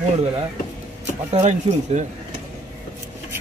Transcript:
ஃபோனோட விலை 10,000 இன்சூரன்ஸு.